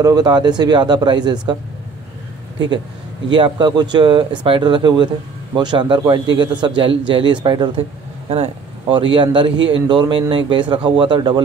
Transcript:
करोगे तो आधे से भी आधा प्राइस है इसका, ठीक है। ये आपका कुछ स्पाइडर रखे हुए थे, बहुत शानदार क्वालिटी के थे, सब जेली स्पाइडर थे, है ना। और ये अंदर ही इंडोर में इनने एक बेस रखा हुआ था, डबल।